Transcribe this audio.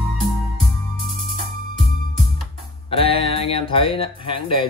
Ở đây anh em thấy hãng đề.